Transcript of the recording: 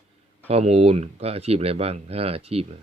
ข้อมูลก็อาชีพอะไรบ้าง5อาชีพนะ